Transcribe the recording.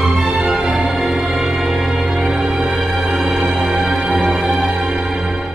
(no speech)